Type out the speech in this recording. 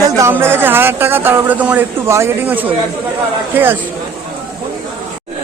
দাম রেখেছে 1000 টাকা, তার উপরে তোমার একটু বার্গেনিংও চলবে, ঠিক আছে।